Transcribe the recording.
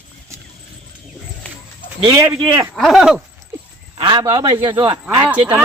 દિલીપજી. આવો. હા, બરાબર છે. જો આ છે.